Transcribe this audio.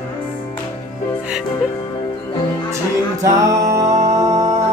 Cinta.